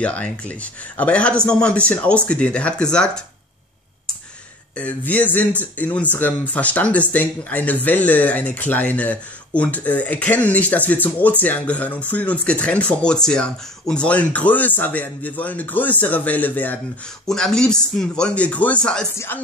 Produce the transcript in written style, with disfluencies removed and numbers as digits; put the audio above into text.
Eigentlich. Aber er hat es nochmal ein bisschen ausgedehnt. Er hat gesagt, wir sind in unserem Verstandesdenken eine Welle, eine kleine, und erkennen nicht, dass wir zum Ozean gehören und fühlen uns getrennt vom Ozean und wollen größer werden. Wir wollen eine größere Welle werden und am liebsten wollen wir größer als die anderen.